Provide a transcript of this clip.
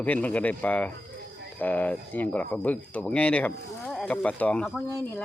เพ่นเพิ่นก็ได้ปลา อิหยังก็ล่ะปลาบึกตัวบักใหญ่เด้ครับ กับปลาตอง ปลาพ่อใหญ่นี่ล